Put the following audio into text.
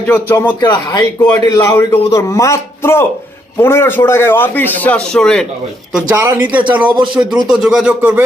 চমৎকার হাই কোয়ালিটির লাহোরি কবুতর মাত্র 1500 টাকায়, অবিশ্বাস্য রেট। তো যারা নিতে চান অবশ্যই দ্রুত যোগাযোগ করবে।